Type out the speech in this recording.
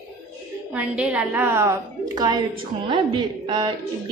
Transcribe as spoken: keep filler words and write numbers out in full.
One day நல்லா காய வச்சுக்கோங்க. இப்படி இப்படி.